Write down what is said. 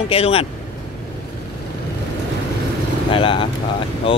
Kéo xuống anh. Đây là rồi.